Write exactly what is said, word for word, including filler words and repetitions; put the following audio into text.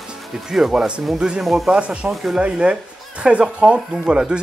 Et puis euh, voilà, c'est mon deuxième repas, sachant que là, il est treize heures trente. Donc voilà, deuxième.